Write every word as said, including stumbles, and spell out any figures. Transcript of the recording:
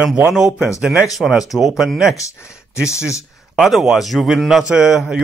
When one opens, the next one has to open next. This is, otherwise you will not, uh, you